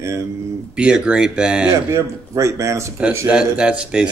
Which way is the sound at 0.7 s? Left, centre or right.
Centre.